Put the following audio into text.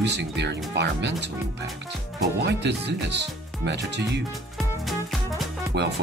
Reducing their environmental impact. But why does this matter to you? Well, for